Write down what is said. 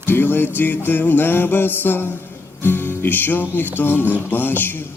І летіти в небеса, і щоб ніхто не бачив.